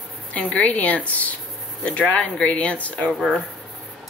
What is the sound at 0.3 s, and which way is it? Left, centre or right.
Speech, left.